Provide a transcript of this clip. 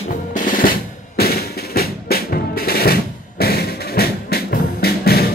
(no speech)